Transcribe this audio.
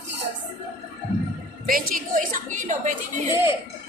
Benchi ko, isang kilo. Pwede na yan. Hindi.